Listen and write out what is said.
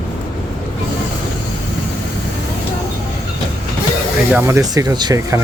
এই যে আমাদের সিট হচ্ছে এখানে।